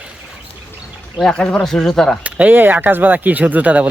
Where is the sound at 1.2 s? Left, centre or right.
Centre.